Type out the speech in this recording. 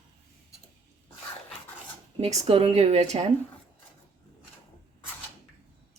Mix करून घेऊया छान.